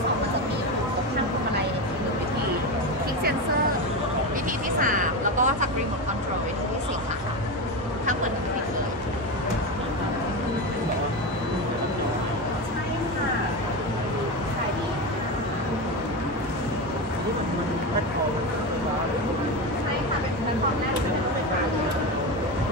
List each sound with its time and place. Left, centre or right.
4.7 s vehicle: right